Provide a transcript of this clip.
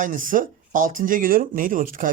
Aynısı. Altıncıya geliyorum. Neydi vakit kaybı?